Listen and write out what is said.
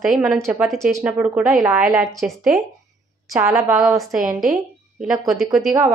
మనం చపాతీ చేసినప్పుడు కూడా ఇలా ఆయిల్ యాడ్ చేస్తే చాలా బాగా వస్తాయండి. ఇలా కొద్ది కొద్దిగా.